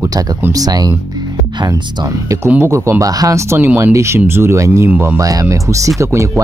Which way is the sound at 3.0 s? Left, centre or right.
Right.